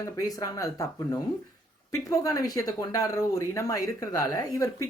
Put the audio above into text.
பேசுறாங்கன்னா அது தப்புன்னும், பிற்போக்கான விஷயத்தை கொண்டாடுற ஒரு இனமா இருக்கிறதால இவர்.